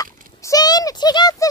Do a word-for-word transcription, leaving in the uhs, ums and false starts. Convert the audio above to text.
Shane, take out the